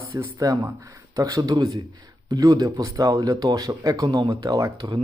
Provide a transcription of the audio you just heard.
Система. Так що, друзі, люди поставили для того, щоб економити електроенергію.